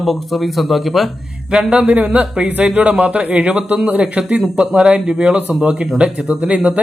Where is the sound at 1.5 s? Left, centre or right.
Centre.